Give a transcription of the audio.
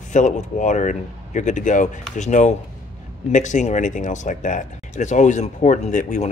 Fill it with water and you're good to go. There's no mixing or anything else like that. And it's always important that we want